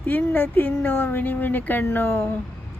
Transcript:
ತಿನ್ನು ತಿನ್ನು ಮಿಣಿ ಮಿಣಿ ಕಣ್ಣು.